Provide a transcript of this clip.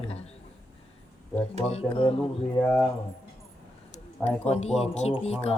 ค่ะ เกิดความเจริญรุ่งเรืองในครอบครัวของลูกของหลาน